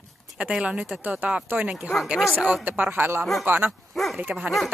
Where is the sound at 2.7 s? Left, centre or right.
Right.